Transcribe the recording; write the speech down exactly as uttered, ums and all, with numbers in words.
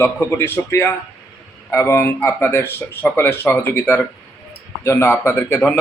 লক্ষ কোটি শুক্রিয়া এবং আপনাদের সকলের সহযোগিতার জন্য আপনাদেরকে ধন্যবাদ।